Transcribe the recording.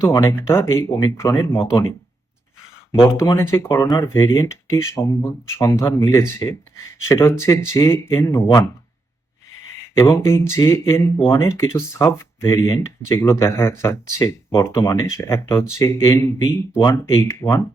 অনেকটা এই ওমিক্রনের মতনই। বর্তমানে যে করোনার ভেরিয়েন্টটির সন্ধান মিলেছে সেটা হচ্ছে JN.1, এবং এই JN.1-এর কিছু সাব ভেরিয়েন্ট যেগুলো দেখা যাচ্ছে বর্তমানে, একটা হচ্ছে NB.1.8.1।